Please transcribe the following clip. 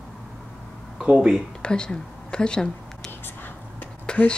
Colby. Push him. Push him. He's out. Push.